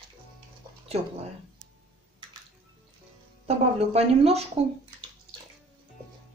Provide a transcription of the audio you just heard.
Теплая. Добавлю понемножку.